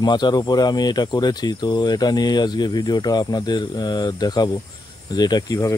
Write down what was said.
মাচার উপরে আমি এটা করেছি, তো এটা নিয়েই আজকে ভিডিওটা আপনাদের দেখাবো যে এটা কিভাবে।